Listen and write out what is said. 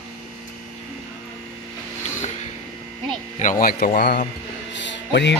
You don't like the lime? When you